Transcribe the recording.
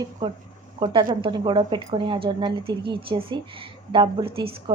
కొట్టదంతో గొడవ పెట్టుకొని ఆ జొన్నల్ని తిరిగి ఇచ్చేసి డబ్బులు తీసుకో.